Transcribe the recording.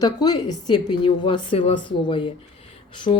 Такої степені у вас сила слова є, що.